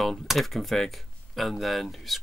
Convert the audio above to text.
On ifconfig, and then